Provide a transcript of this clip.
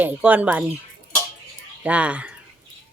ก่อนบาดนี้ จ้า